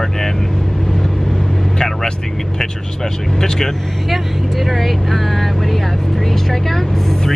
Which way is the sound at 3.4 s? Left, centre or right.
Centre.